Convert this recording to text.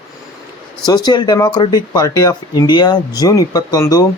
Social Democratic Party of India June 21.